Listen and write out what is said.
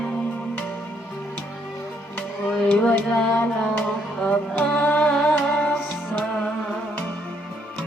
Ako'y wala ng pag-asa.